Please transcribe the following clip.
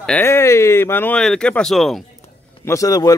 Hey, Manuel, ¿qué pasó? No se devuelve.